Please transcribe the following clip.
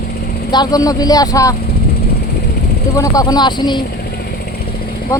যার জন্য বিলে আসা, জীবনে কখনো আসেনি।